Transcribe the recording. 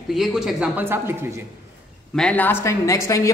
तो ये कुछ एग्जांपल्स आप लिख लीजिए। मैं last time next time ये।